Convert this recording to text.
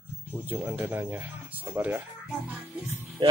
Ujung antenanya. Sabar ya. Ya.